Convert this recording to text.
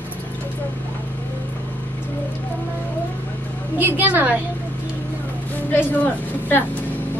गीत गाना भाइ।